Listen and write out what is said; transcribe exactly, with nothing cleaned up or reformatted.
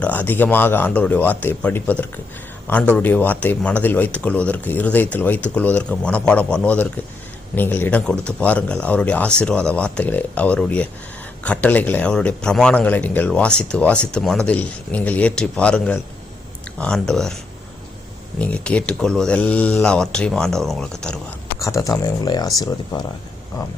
அதிகமாக ஆண்டவருடைய வார்த்தையை படிப்பதற்கு, ஆண்டவருடைய வார்த்தையை மனதில் வைத்துக் கொள்வதற்கு, இருதயத்தில் வைத்துக் கொள்வதற்கு, மனப்பாடம் பண்ணுவதற்கு நீங்கள் இடம் கொடுத்து பாருங்கள். அவருடைய ஆசீர்வாத வார்த்தைகளை, அவருடைய கட்டளைகளை, அவருடைய பிரமாணங்களை நீங்கள் வாசித்து வாசித்து மனதில் நீங்கள் ஏற்றி பாருங்கள். ஆண்டவர் நீங்கள் கேட்டுக்கொள்வது எல்லாவற்றையும் ஆண்டவர் உங்களுக்கு தருவார். கர்த்தர் தாமே உங்களை ஆசீர்வதிப்பாராக. ஆமென்.